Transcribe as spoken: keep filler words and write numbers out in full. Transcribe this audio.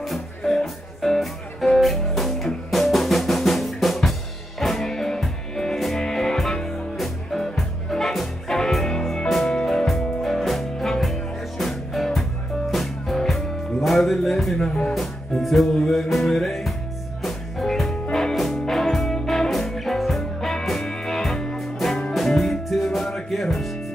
Lagði leið mína um þjóðveg númer eitt. Lítið var að gerast.